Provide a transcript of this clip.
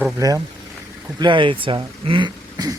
Проблем. Купляється.